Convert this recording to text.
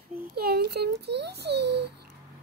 You having some cheesy.